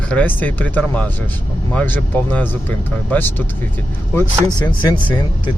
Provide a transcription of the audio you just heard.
Перехрестя і притормажуєш. Майже повна зупинка. Бачиш, тут скільки? Ой, син, син, син, син. Ти.